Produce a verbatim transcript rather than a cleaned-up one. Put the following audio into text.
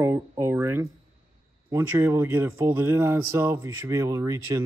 O-ring. Once you're able to get it folded in on itself, you should be able to reach in.